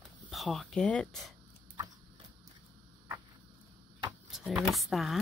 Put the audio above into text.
pocket. So there is that.